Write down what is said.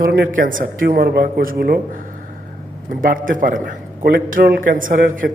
ধরনের cancer, tumour বা কোষগুলো বাড়তে পারে না। কোলেস্টেরল ক্যান্সারের ক্ষেত্রে।